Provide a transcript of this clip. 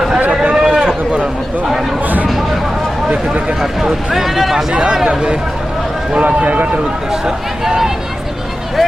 চোখে পড়ার মতো মানুষ দেখে দেখে হাঁটতে হচ্ছে। এমনি বালিয়া যাবে ভোলা খেয়াঘাটের উদ্দেশ্যে।